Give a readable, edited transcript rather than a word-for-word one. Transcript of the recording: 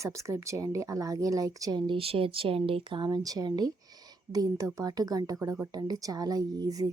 Subscribe చేయండి, అలాగే like చేయండి, షేర్ చేయండి, కామెంట్ చేయండి. దీంతో పాటు గంట కూడా కొట్టండి. చాలా ఈజీ.